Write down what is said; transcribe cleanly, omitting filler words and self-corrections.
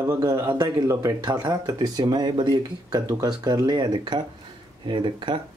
लगभग आधा किलो पेठा था, तो तिसजो मैं बधिया की कद्दूकस कर लिया। दिक्खा, ये दिक्खा।